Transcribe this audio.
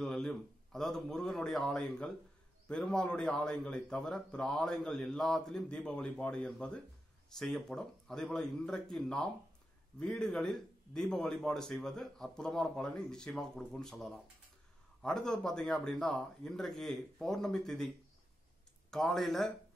அதாவது முருகனுடைய ஆலயங்கள், பெருமாளுடைய ஆலயங்களை தவிர பிற ஆலயங்கள் எல்லாத்திலையும் தீப வழிபாடு என்பது செய்யப்படும். அதே போல இன்றைக்கு நாம் வீடுகளில் தீப வழிபாடு செய்வது அற்புதமான பலனை நிச்சயமாக கொடுக்கும்னு சொல்லலாம். அடுத்தது பார்த்தீங்க அப்படின்னா இன்றைக்கு பௌர்ணமி திதி காலையில